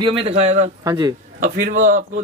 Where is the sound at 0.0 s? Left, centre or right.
Right.